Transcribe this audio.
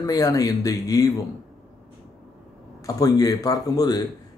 நன்மையான எந்த ஈவும். அப்போ இங்கே பார்க்கும்போது